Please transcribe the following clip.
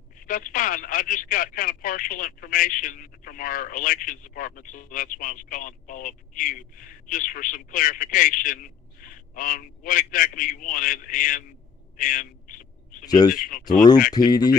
That's fine. I just got kind of partial information from our elections department, so that's why I was calling to follow up with you, just for some clarification on what exactly you wanted and some Just additional through contact.